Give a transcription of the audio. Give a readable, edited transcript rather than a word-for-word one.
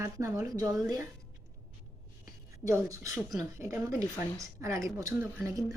ভাত না বলো, জল দেয়া, জল শুকনো, এটার মধ্যে ডিফারেন্স। আর আগে পছন্দ করে না, কিন্তু।